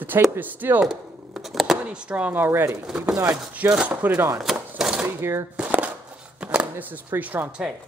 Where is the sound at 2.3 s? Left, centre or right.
Right.